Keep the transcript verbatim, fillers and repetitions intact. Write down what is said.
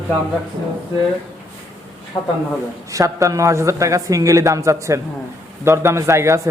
দাম রাখছি হচ্ছে সাতান্ন হাজার। সাতান্ন হাজার টাকা সিঙ্গেলি দাম চাচ্ছেন। হ্যাঁ। দরদামের জায়গা আছে।